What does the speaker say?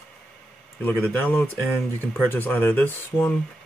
You look at the downloads and you can purchase either this one